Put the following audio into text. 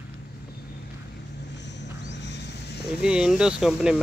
ఇది ఇండోస్ కంపెనీ.